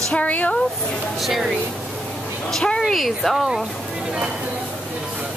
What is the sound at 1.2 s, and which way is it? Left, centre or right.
Speech, centre.